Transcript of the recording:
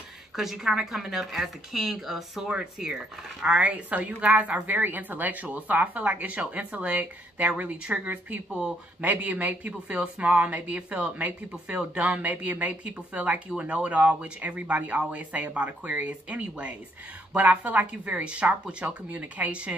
Because you're kind of coming up as the King of Swords here. All right. So you guys are very intellectual. So I feel like it's your intellect that really triggers people. Maybe it make people feel small. Maybe it make people feel dumb. Maybe it make people feel like you a know-it-all, which everybody always say about Aquarius anyways. But I feel like you're very sharp with your communication.